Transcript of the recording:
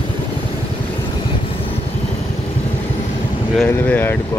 Railway head.